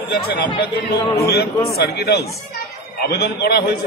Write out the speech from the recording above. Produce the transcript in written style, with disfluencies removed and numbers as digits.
যাচ্ছেন, আপনার জন্য বুনিয়াদপুর সার্কিট হাউস আবেদন করা হয়েছে।